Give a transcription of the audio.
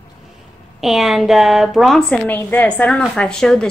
And Bronson made this. I don't know if I've showed this.